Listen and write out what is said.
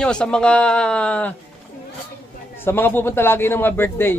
Sa mga pupunta lagi ng mga birthday.